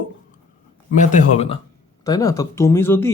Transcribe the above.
ম্যাথে হবে না, তাই না? তো তুমি যদি